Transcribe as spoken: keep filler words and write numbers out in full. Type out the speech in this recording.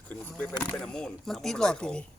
ขึ้นไปเป็นเป็นน้ำมูล มันติดรอบที่นี่